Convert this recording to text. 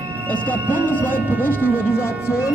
Es gab bundesweit Berichte über diese Aktion.